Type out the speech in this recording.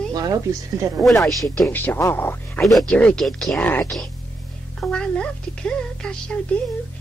Well, I hope you said that. Well, I should think so. I bet you're a good cook. Oh, I love to cook. I sure do.